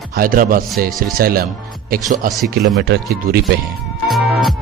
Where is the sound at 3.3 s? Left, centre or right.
Right.